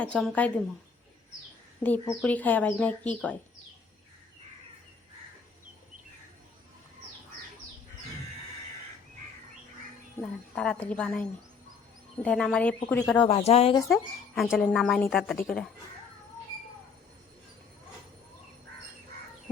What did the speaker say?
চমকাই দিব। দি পুকুরি খাইয়া বাইক কি কয়। না, তাড়াতাড়ি বানাইনি। দেন আমার এই পুকুরি করেও ভাজা হয়ে গেছে, আঞ্চলের নামাইনি তাড়াতাড়ি করে।